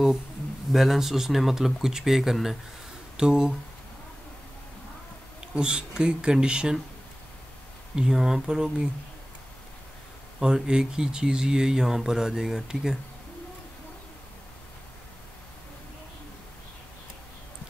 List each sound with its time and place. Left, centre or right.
0.7 s speech: centre
5.5 s speech: centre
7.9 s speech: centre
10.4 s speech: centre